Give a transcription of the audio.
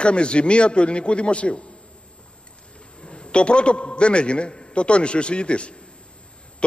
Είχαμε ζημία του ελληνικού δημοσίου. Το πρώτο δεν έγινε, το τόνισε ο εισηγητής. Το